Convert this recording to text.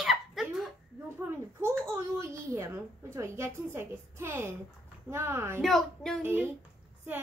You want to put him in the pool or you want to eat him? Which one? You got 10 seconds. 10, 9, No, no, 8, 7.